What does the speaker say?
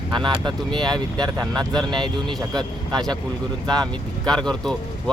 आणि आता तुम्ही या विद्यार्थ्यांनाच जर न्याय देऊ नाही शकत तर अशा कुलगुरूंचा आम्ही धिक्कार करतो. व.